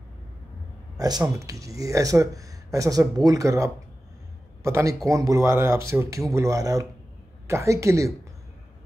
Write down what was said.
ऐसा मत कीजिए। ऐसा ऐसा सब बोल कर आप पता नहीं कौन बुलवा रहा है आपसे और क्यों बुलवा रहा है और काहे के लिए।